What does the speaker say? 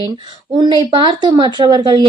உன்னை பார்த்து மற்றவர்கள்.